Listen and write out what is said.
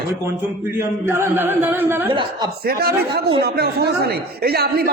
আমি পঞ্চম পিঢ়ি, আমি দাঁড়ান দাঁড়ান দাঁড়ান দাঁড়ান। সেটা আপনি থাকুন, আপনার সমস্যা নেই। এই যে আপনি।